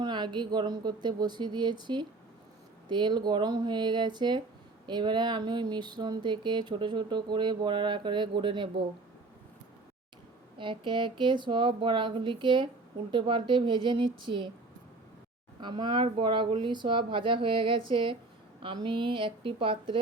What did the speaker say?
আগে গরম করতে বসিয়ে দিয়েছি। তেল গরম হয়ে গেছে। এবারে আমি ওই মিশ্রণ থেকে ছোট ছোট করে বড়ার আকারে গড়ে নেব। একে একে সব বড়াগুলিকে উল্টে পাল্টে ভেজে নিচ্ছি। আমার বড়াগুলি সব ভাজা হয়ে গেছে। আমি একটি পাত্রে।